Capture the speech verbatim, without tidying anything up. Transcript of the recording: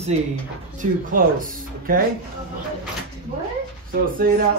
Too close, okay? What? So say it out.